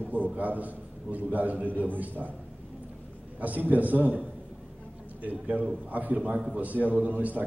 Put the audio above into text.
Colocadas nos lugares onde devam estar. Assim pensando, eu quero afirmar que você, Haroldo, não está